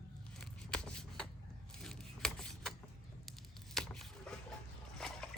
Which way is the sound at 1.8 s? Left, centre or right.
Centre.